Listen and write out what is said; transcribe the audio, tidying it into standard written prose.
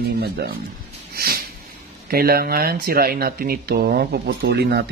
Ni Madam. Kailangan sirain natin ito, puputulin natin.